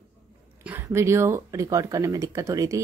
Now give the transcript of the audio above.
Video record करने में दिक्कत हो रही थी।